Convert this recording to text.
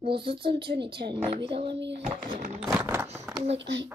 Well, since I'm turning 10, maybe they'll let me use it. I don't know. But like, I.